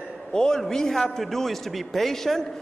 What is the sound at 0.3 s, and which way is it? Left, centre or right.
A man's voice, centre.